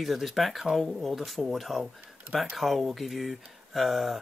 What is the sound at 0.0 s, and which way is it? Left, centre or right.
Speech, centre.